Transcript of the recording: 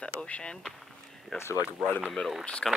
The ocean. Yeah, so like right in the middle, which is kind